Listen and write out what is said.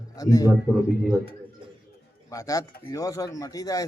એ જ વાત કરો, બીજી વાત. બાધા લ્યો છો તો મટી જાય.